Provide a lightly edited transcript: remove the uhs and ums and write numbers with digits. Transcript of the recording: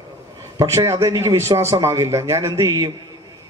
പക്ഷേ അതെനിക്ക് വിശ്വാസമാകില്ല. ഞാൻ എന്ത് ചെയ്യും?